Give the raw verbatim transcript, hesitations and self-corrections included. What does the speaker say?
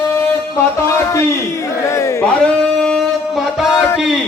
माता की, भारत माता की.